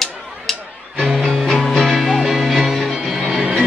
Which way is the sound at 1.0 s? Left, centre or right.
Centre.